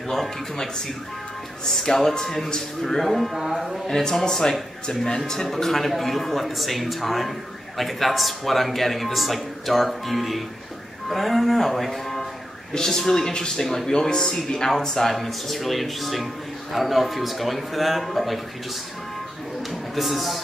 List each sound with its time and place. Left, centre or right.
2.1 s speech: centre
3.3 s mantra: centre
3.8 s a man's voice: centre
20.0 s a man's voice: centre